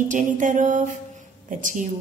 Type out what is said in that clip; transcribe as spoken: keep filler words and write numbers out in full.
નીચેની તરફ, પછી.